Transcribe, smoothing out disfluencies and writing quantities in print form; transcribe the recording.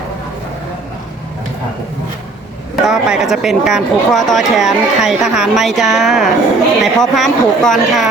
ต่อไปก็จะเป็นการผูกคอต่อแขนให้ทหารใหม่จ้า ให้พ่อพามผูกก่อนค่ะ